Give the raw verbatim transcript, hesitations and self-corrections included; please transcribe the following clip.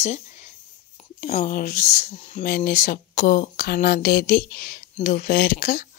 और मैंने सबको खाना दे दी दोपहर का।